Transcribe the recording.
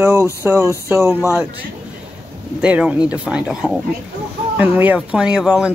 So, so, so much. They don't need to find a home. And we have plenty of volunteers.